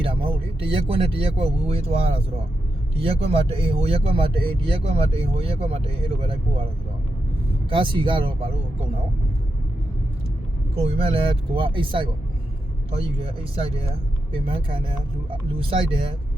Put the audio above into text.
တာမဟုတ်လေ။တရပ်ကွက်နဲ့တရပ်ကွက်ဝေးဝေးသွားရတာဆိုတော့ဒီရပ်ကွက်မှာတအိမ်ဟိုရပ်ကွက်မှာတအိမ်ဒီရပ်ကွက်မှာတအိမ်ဟိုရပ်ကွက်မှာတအိမ်အဲ့လိုပဲလိုက်ပို့ရတာဆိုတော့ကားဆီကတော့ဘာလို့ကုန်တော့ကုန်ပေမဲ့လည်းကိုကအိတ်ဆိုင်ပေါ့တော့ယူတယ်အိတ်ဆိုင်တယ်ပင်ပန်းခံတယ်လူလူဆိုင်တယ်။